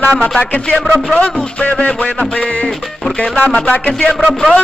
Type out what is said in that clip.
La mata que siembro produce de buena fe, porque la mata que siembro produce.